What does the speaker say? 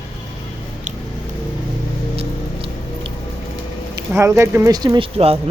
হালকা একটু মিষ্টি মিষ্টি আছে।